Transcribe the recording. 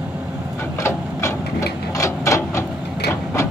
(no speech)